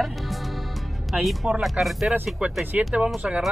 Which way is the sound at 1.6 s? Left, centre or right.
Centre.